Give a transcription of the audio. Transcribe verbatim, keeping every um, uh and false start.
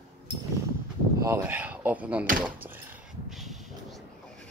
Allee, op en naar de dokter.